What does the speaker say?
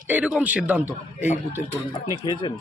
এইরকম সিদ্ধান্ত এই বুথের কর্মী। আপনি খেয়েছেন?